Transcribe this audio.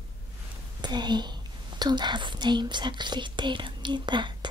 They don't have names actually, they don't need that.